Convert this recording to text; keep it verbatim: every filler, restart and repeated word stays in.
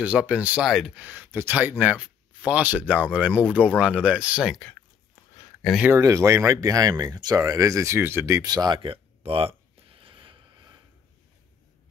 Is up inside to tighten that faucet down that I moved over onto that sink. And here it is laying right behind me. It's all right. It's used a deep socket, but.